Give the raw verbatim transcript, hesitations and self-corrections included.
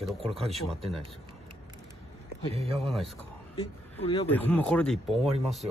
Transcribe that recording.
けどこれ鍵閉まってないですよ。はい。えー、やばないですか。え、これやばい。え、ほんまこれで一本終わりますよ。